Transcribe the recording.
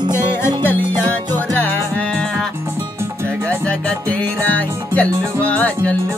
के हर गलियां जोरा, जगह जगह तेरा ही जलवा जलवा।